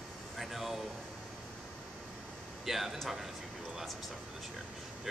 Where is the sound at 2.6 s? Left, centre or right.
Centre.